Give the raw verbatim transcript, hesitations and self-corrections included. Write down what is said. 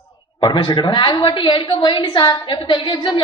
పరమేష్ ఎక్కడ? బ్యాగ్ బట్టి ఏడుకో పోయింది సార్. రేపు తెలుగు ఎగ్జామ్.